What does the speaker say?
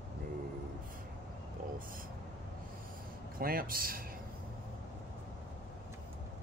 Move both clamps.